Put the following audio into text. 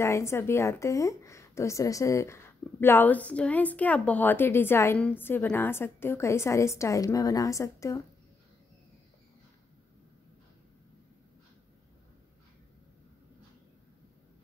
Design सभी आते हैं। तो इस तरह से ब्लाउज़ जो है इसके आप बहुत ही डिज़ाइन से बना सकते हो, कई सारे स्टाइल में बना सकते हो।